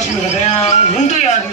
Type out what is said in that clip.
गुंडो ही आदमी।